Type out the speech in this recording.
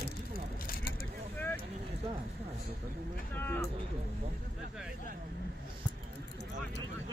Tak, to był mecz taki 1-1, nie?